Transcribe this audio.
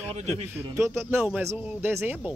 Hora de Aventura, né? Não, mas o desenho é bom.